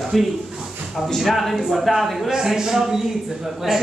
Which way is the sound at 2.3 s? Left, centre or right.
Centre.